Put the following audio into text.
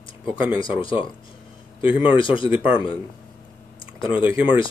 복합 명사로서 the Human Resource Department 또는 the Human.